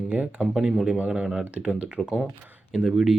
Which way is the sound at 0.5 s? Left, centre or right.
Centre.